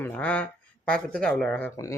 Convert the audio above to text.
பார்க்கறதுக்கு அவ்வளோ அழகாக இருக்கும்.